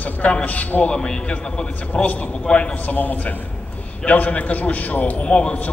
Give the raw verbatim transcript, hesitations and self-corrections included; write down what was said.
Садками, школами, яке знаходиться просто буквально в самому центрі. Я вже не кажу, що умови в цьому.